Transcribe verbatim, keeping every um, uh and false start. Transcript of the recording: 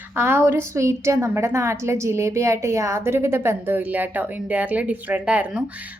ആ ഒരു സ്വീറ്റ് നമ്മുടെ നാട്ടിലെ ജിലേബിയായിട്ട് യാതൊരുവിധ ബന്ധവും ഇല്ല കേട്ടോ. എൻറ്റയർലി ഡിഫറെന്റ് ആയിരുന്നു.